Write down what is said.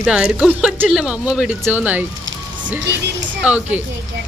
ഇതാർക്കും പറ്റില്ല, മമ്മ പിടിച്ചോന്നായി. ഓക്കെ.